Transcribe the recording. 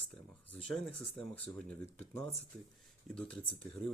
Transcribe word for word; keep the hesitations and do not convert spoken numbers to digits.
Системах. В звичайних системах сьогодні від п'ятнадцяти і до тридцяти гривень.